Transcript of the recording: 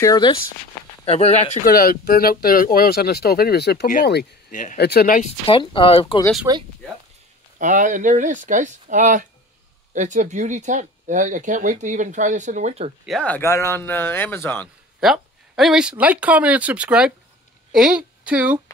Share this, and we're actually going to burn out the oils on the stove anyways. It's a Pomoly. Yeah. It's a nice tent. Go this way. Yep. And there it is, guys. It's a beauty tent. I can't wait to even try this in the winter. Yeah, I got it on Amazon. Yep. Anyways, like, comment, and subscribe. A2.